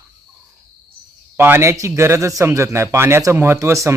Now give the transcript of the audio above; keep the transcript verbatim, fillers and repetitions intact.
पाण्याची गरजच समजत नाही, पाण्याचं महत्त्व सम.